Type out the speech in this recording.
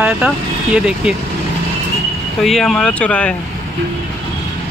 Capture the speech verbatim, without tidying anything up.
आया था, ये देखिए, तो ये हमारा चौराहा है।